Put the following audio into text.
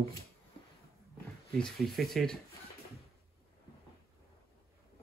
Beautifully fitted.